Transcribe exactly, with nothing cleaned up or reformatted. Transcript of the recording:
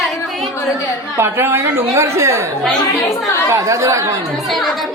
પાટણમાં ડુંગર છે, ખાધા જ રાખવાનું.